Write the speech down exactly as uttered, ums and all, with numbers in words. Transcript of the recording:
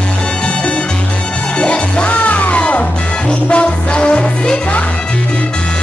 Eso. Tipo saborcito.